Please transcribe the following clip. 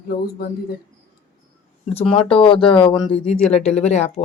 Blouse ಬಂದಿದೆ. ಝೊಮ್ಯಾಟೋದ ಒಂದು ಇದಿದೆಯಲ್ಲ delivery app.